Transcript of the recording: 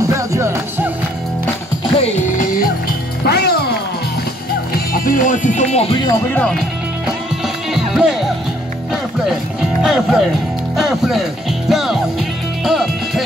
Belgium. Hey, bam! I think you want to see some more. Bring it on, bring it on. Flare, air flare, air flare, air flare, down, up. Hey.